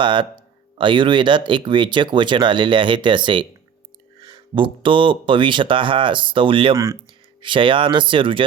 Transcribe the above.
आयुर्वेदात एक वेचक वचन आलेले आहे ते असे: भुक्तोपविशतः स्थौल्यं शयानस्य.